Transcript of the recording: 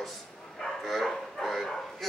Good, good.